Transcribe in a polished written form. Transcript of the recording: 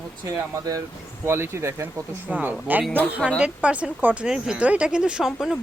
হচ্ছে আমাদের কোয়ালিটি দেখেন কত সুন্দর, বোরিং একদম 100% কটনের ভিতরে। এটা কিন্তু সম্পূর্ণ।